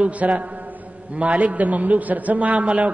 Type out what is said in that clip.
سره، مالک د مملوک سره څه معامله.